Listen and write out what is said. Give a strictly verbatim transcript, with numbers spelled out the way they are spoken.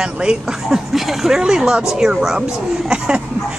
Friendly, clearly loves ear rubs, and